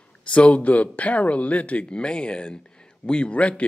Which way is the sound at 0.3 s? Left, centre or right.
Left.